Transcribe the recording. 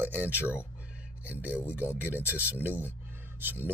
Intro, and then we gonna get into some new.